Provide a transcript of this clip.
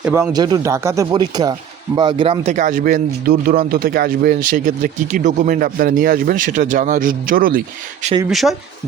এবং যেহেতু ঢাকাতে পরীক্ষা বা গ্রাম থেকে আসবেন, দূর দূরান্ত থেকে আসবেন, সেই ক্ষেত্রে কী কী ডকুমেন্ট আপনারা নিয়ে আসবেন সেটা জানা জরুরি। সেই বিষয়।